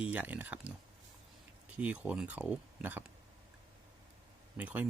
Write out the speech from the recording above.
ใหญ่นะครับเนาะ ขี้โคลนเขานะครับ ไม่ค่อย